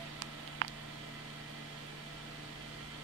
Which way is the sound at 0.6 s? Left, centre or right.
Right.